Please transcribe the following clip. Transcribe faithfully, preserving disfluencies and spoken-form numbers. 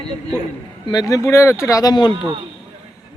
মেদিনীপুরের হচ্ছে রাধামোহনপুর।